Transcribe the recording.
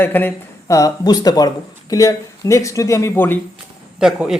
এখানে বুঝতে পারবো। ক্লিয়ার? নেক্সট যদি আমি বলি, দেখো।